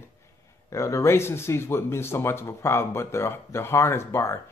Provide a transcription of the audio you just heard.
The racing seats wouldn't be so much of a problem, but the harness bar.